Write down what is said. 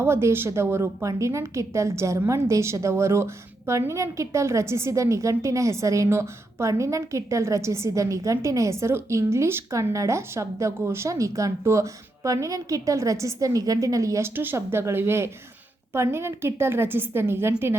ದೇಶದವರು? ಫರ್ಡಿನಂಡ್ Kittel German ದೇಶದವರು. ಫರ್ಡಿನಂಡ್ Kittel ರಚಿಸಿದ ನಿಘಂಟಿನ ಹೆಸರೇನು? ಫರ್ಡಿನಂಡ್ ಕಿಟ್ಟಲ್ ರಚಿಸಿದ ನಿಘಂಟಿನ ಹೆಸರು ಇಂಗ್ಲಿಷ್ ಕನ್ನಡ ಶಬ್ದಕೋಶ ನಿಘಂಟು. ಫರ್ಡಿನಂಡ್ ಕಿಟ್ಟಲ್ ರಚಿಸಿದ ನಿಘಂಟಿನಲ್ಲಿ ಎಷ್ಟು ಶಬ್ದಗಳಿವೆ? ಫರ್ಡಿನಂಡ್ ಕಿಟ್ಟಲ್ ರಚಿಸಿದ ನಿಘಂಟಿನಲ್ಲಿ.